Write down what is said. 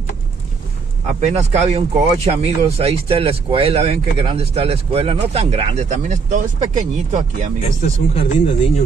Apenas cabe un coche, amigos. Ahí está la escuela. Ven qué grande está la escuela. No tan grande, también todo es pequeñito aquí, amigos. Este es un jardín de niños.